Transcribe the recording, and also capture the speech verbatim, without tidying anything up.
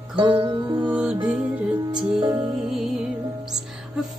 Cold bitter tears are.